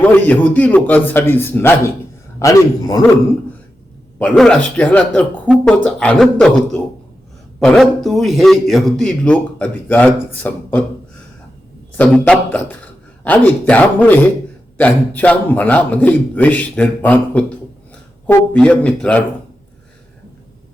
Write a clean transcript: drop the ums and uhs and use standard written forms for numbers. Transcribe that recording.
यहुदी लोकांसाठीच नाही आणि म्हणून परराष्ट्रीयाला तर खूपच आनंद होतो, परंतु हे यहुदी लोक अधिकाधिक संतापतात आणि त्यामुळे त्यांच्या मनामध्ये द्वेष निर्माण होतो. हो प्रिय मित्रांनो.